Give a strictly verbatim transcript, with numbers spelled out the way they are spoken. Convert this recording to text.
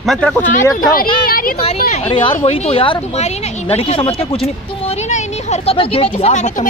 मैं तेरा कुछ ले रखा हूँ। यार ये तुम्हारी ना अरे यार वही तो यार, तुम्हारी ना लड़की समझ के कुछ नहीं, तुम्हारी ना इन्हीं हरकतों की वजह से मैंने तुम्हें।